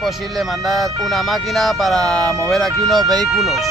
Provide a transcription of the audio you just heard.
Posible mandar una máquina para mover aquí unos vehículos.